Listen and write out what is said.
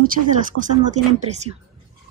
Muchas de las cosas no tienen precio.